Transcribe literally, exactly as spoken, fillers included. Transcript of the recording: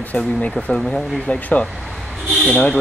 Shall we make a film here? And he's like, sure. You know, it